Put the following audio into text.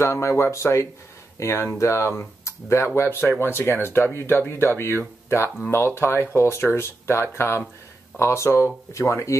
On my website, and that website once again is www.multiholsters.com. Also, if you want to